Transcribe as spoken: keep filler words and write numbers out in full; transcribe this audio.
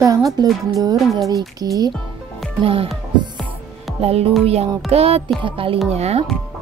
Banget loh, dulur, nggawe iki. Nah, lalu yang ketiga kalinya.